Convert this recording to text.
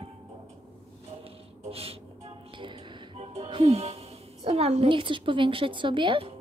Nie chcesz powiększać sobie?